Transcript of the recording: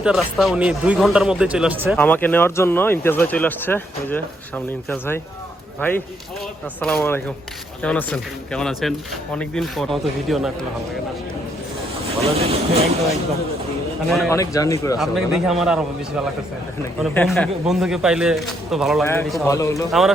রাস্তা উনি 2 ঘন্টার মধ্যে চলে আসছে আমাকে নেওয়ার জন্য। ইমতিয়াজ ভাই চলে আসছে, ওই যে সামনে ইমতিয়াজ ভাই। ভাই আসসালামু আলাইকুম, কেমন আছেন? কেমন আছেন? অনেকদিন পর তো ভিডিও না করলে ভালো লাগে না। ভালো আছেন? একদম একদম। মানে অনেক জার্নি করে আসা। আপনাকে দেখে আমার আরো বেশি ভালো লাগতেছে, মানে বন্ধুকে পাইলে তো ভালো লাগবে। খুব ভালো হলো। আমার।